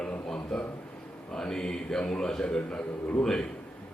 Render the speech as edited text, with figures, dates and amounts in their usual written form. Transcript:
मानतात आणि त्यामुळं अशा घटना घडू नये.